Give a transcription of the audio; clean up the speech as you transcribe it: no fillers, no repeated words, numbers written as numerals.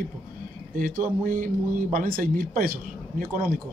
Esto es muy, muy, valen 6.000 pesos, muy económico.